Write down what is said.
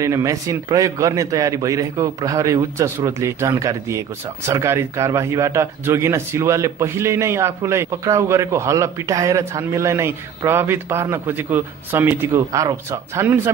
Machine प्रयोग गर्ने तयारी भइरहेको प्रहरी उच्च स्रोतले जानकारी दिएको छ। सरकारी कारबाहीबाट जोगिन सिलवालले पहिले नै आफूलाई पक्राउ गरेको हल्ला पिटाएर छानबिनलाई नै प्रभावित पार्न खोजेको समितिको आरोप छ। छानबिन।